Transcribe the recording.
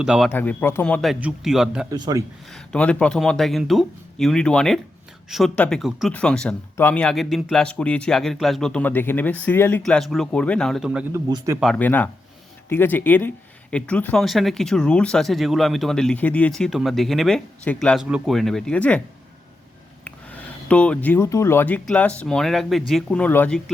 দেওয়া থাকবে। প্রথম অধ্যায় যুক্তি অধ্যায়, সরি, তোমাদের প্রথম অধ্যায় কিন্তু ইউনিট ওয়ানের সত্যাপেক্ষক ট্রুথ ফাংশন। তো আমি আগের দিন ক্লাস করিয়েছি, আগের ক্লাসগুলো তোমরা দেখে নেবে, সিরিয়ালি ক্লাসগুলো করবে, নাহলে তোমরা কিন্তু বুঝতে পারবে না, ঠিক আছে? এই ট্রুথ ফাংশনের কিছু রুলস আছে যেগুলো আমি তোমাদের লিখে দিয়েছি, তোমরা দেখে নেবে, সেই ক্লাসগুলো করে নেবে, ঠিক আছে? তো যেহেতু লজিক ক্লাস, মনে রাখবে যে কোনো লজিক।